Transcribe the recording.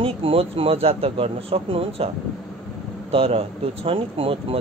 क्षणिक मोज मजा त गर्न सक्नुहुन्छ, तर त्यो क्षणिक मोज।